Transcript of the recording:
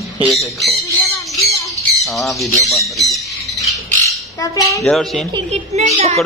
ये देखो। हाँ, वीडियो बन रही है। तो फ्रेंड्स, कितने।